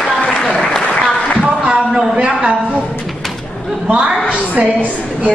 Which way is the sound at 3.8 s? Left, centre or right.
Right.